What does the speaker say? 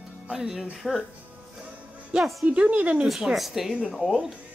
I need a new shirt. Yes, you do need a new shirt. This one's stained and old.